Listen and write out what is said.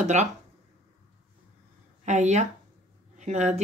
خضراء ها هي، حنا.